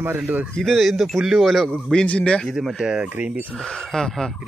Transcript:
ഇത് എന്ത് പുല്ല് പോലെ ബീൻസിന്റെ? ഇത് മറ്റേ ഗ്രീൻ പീസിന്റെ. ആ.